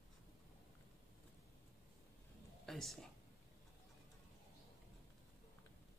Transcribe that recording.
ऐसे।